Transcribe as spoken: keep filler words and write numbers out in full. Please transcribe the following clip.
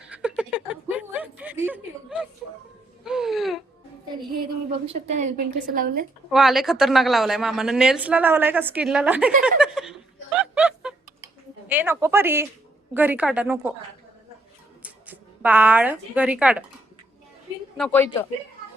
तर हे तुम्ही बघू शकता, नेलपेंट कसं लावलंय. वाले खतरनाक लावलाय मामानं. नेल्सला लावलाय का स्किनला लावलाय? ए नको परी, घरी काढा. नको बाळ, घरी काढ, नको इथं.